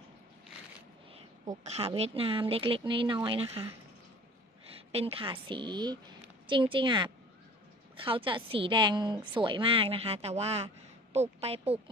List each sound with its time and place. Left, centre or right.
1.1 s a woman's voice: right
4.9 s a woman's voice: right